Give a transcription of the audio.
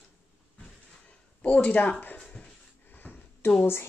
Boarded up doors.